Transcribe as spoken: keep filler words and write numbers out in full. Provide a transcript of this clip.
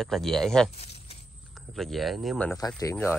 Rất là dễ ha, rất là dễ nếu mà nó phát triển rồi.